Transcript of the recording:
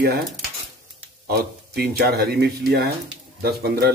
लिया है और 3-4 हरी मिर्च लिया है, 10-15।